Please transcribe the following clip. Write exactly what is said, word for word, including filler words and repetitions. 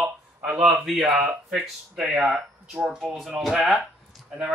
I love the uh, fix the uh, drawer pulls and all that. And then.